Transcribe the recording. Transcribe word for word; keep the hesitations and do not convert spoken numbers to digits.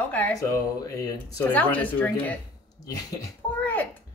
Okay. So and so they run it through again. It. Yeah. Pour it.